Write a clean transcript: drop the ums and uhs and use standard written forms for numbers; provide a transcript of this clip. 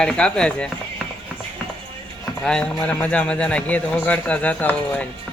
કાપે છે ભાઈ અમારે મજા મજાના ગીત વગાડતા જતા હોય.